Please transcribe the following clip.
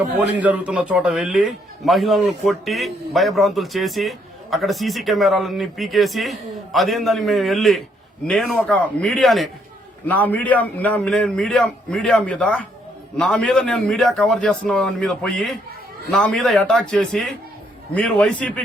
Polling జరుగుతున్న చోట వెళ్లి మహిళలను కొట్టి భయభ్రాంతులు చేసి అక్కడ సీసీ కెమెరాలన్నీ పీకేసి అదేందని మేము వెళ్ళి, నేను ఒక మీడియాని, నేను మీడియా మీద నా మీద నేను మీడియా కవర్ చేస్తున్న దాని మీద పోయి నా మీద అటాక్ చేసి మీరు వైసీపీ.